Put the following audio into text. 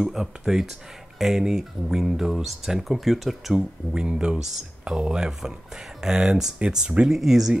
Update any Windows 10 computer to Windows 11. And it's really easy.